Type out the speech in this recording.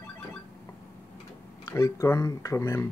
I can't remember.